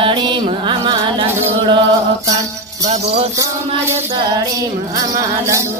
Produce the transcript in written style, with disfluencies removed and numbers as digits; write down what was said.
ᱥᱟᱹᱲᱤᱢ ᱟᱢᱟᱜ ᱞᱟᱸᱫᱩᱲᱚᱜ ᱠᱟᱱ, ᱵᱟᱹᱵᱩ ᱥᱚᱢᱟᱡᱽ ᱥᱟᱹᱲᱤᱢ ᱟᱢᱟᱜ ᱞᱟᱸᱫᱩᱲᱚᱜ᱾